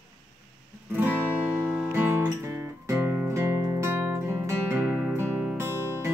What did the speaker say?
(no speech)